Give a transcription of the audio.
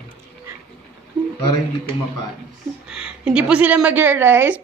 Para hindi po mapanis. Hindi po sila mag-rice.